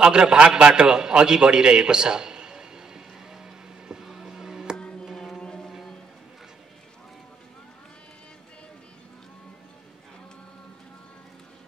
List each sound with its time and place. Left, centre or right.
0.0 s a sound: right
5.0 s music: centre
5.4 s music: centre